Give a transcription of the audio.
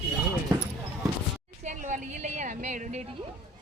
చేనులు వాళ్ళు వీళ్ళయ్యాను అమ్మాయి ఉండేటివి.